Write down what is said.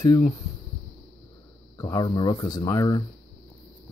2, Koharu Miroku's Admirer.